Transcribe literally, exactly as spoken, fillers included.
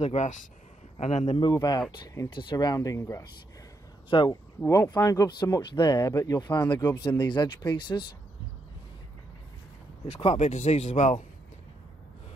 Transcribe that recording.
The grass, and then they move out into surrounding grass. So we won't find grubs so much there, but you'll find the grubs in these edge pieces. It's quite a bit of disease as well.